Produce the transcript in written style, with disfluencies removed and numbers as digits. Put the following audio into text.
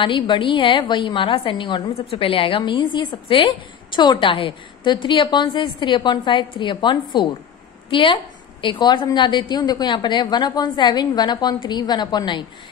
हमारी बड़ी है वही हमारा असेंडिंग ऑर्डर में सबसे पहले आएगा, मीन्स ये सबसे छोटा है। तो 3/6, 3/5, 3/4। क्लियर? एक और समझा देती हूँ। देखो यहाँ पर है 1/7, 1/3, 1/9।